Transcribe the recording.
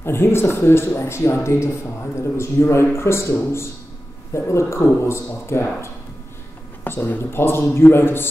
And he was the first to actually identify that it was urate crystals that were the cause of gout. So the deposited urate of